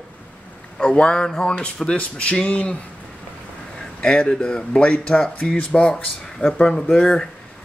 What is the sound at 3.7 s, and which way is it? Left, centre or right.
A man's voice, left.